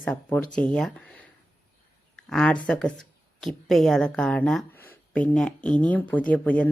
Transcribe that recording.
Support ചെയ്യുക. ആഡ്സൊക്കെ skip ചെയ്യാതെ കാണുക. പിന്നെ ഇനിയും പുതിയ പുതിയ.